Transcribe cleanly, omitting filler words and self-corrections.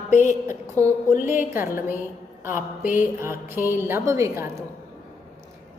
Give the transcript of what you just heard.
آپے اکھوں اوہلے کر لویں، آپے آکھیں لبھ وے کاہتوں۔